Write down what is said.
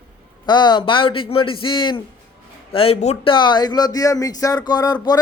হ্যাঁ, Biotique medicine, এই ভুট্টা, এগুলো দিয়ে মিক্সার করার পরে।